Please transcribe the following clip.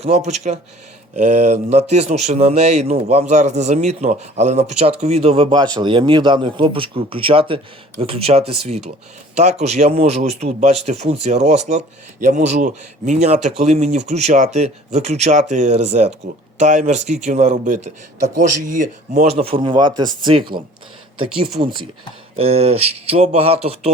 Кнопочка. Натиснувши на неї, ну, вам зараз не замітно, але на початку відео ви бачили, я міг даною кнопочкою включати, виключати світло. Також я можу ось тут, бачите, функція розклад. Я можу міняти, коли мені включати, виключати розетку, таймер, скільки вона робити. Також її можна формувати з циклом. Такі функції. Що багато хто